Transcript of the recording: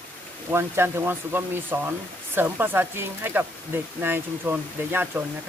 วันจันทร์ถึงวันศุกร์ก็มีสอนเสริมภาษาจีนให้กับเด็กในชุมชนเด็กยากจนนะ